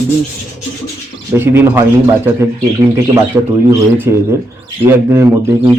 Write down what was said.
বেশি দিন হয়নি বাচ্চা থেকে, ডিম থেকে বাচ্চা তৈরি হয়েছে এদের, দু একদিনের মধ্যেই কিন্তু।